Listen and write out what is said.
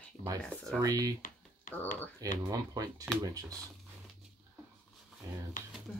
by 3 and 1.2 inches. And